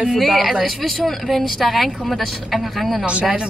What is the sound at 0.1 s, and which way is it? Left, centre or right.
A woman's voice, centre.